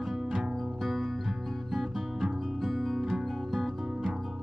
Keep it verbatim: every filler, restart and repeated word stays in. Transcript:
(no speech)